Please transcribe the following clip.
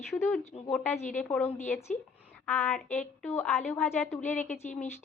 শুধু গোটা জিরে ফোড়ন দিয়েছি। আর একটু আলু ভাজা তুলে রেখেছি মিষ্টি।